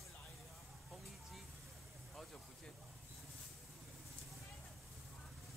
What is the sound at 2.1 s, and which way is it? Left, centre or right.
Vehicle, centre.